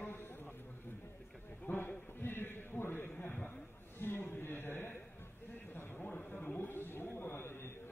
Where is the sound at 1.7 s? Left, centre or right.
Left.